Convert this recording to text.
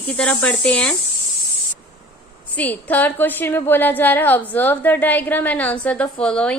की तरफ बढ़ते हैं। सी थर्ड क्वेश्चन में बोला जा रहा है observe the diagram and answer the following.